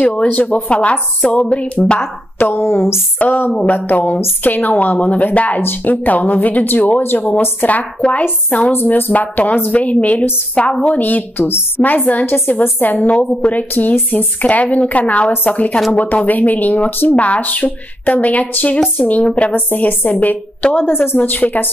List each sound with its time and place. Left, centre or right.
0.0 s a sound: left
2.0 s speech: left
3.2 s speech: left
8.7 s speech: left
10.5 s a sound: left
11.0 s speech: left
11.4 s speech: left
11.8 s speech: left
19.2 s a sound: left
19.5 s speech: left
20.8 s speech: left